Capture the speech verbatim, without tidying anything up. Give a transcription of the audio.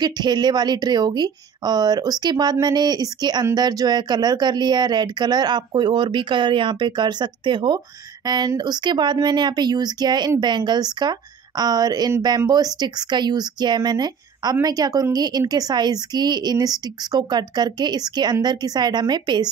कि ठेले वाली ट्रे होगी। और उसके बाद मैंने इसके अंदर जो है कलर कर लिया है, रेड कलर, आप कोई और भी कलर यहाँ पे कर सकते हो। एंड उसके बाद मैंने यहाँ पे यूज़ किया है इन बैंगल्स का और इन बैम्बो स्टिक्स का यूज़ किया है मैंने। अब मैं क्या करूँगी, इनके साइज़ की इन स्टिक्स को कट करके इसके अंदर की साइड हमें पेस्ट।